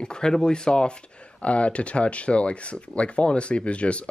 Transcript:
Incredibly soft to touch, so like falling asleep is just